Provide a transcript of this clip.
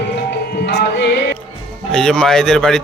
এই যে মায়েদের বাড়ি।